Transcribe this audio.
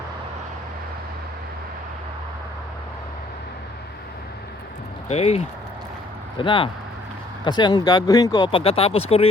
Okay. Ito na. Kasi ang gagawin ko, pagkatapos ko.